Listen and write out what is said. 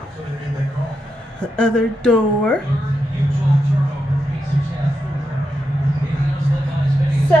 The other door.